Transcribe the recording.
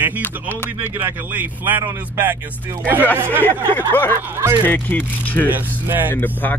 And he's the only nigga that can lay flat on his back and still watch. This kid keeps chips in the pocket.